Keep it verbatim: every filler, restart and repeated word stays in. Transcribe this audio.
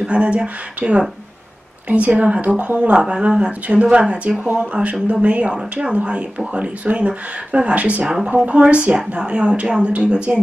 怕大家这个一切万法都空了，把万法全都万法皆空啊，什么都没有了，这样的话也不合理。所以呢，万法是显而空，空而显的，要有这样的这个见。